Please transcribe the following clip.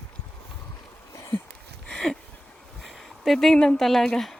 Titingnan talaga.